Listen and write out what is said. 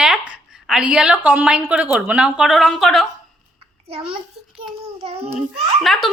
Black আর yellow combine করে করবো। নাও করো, রং করো। না তুমি।